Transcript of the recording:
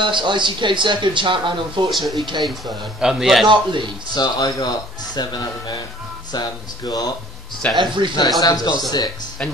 First, Icy came second, Chapman unfortunately came third. but On the end. Not least. So I got 7 at the minute. Sam's got 7. No, Sam's Everything under the got sun. 6. And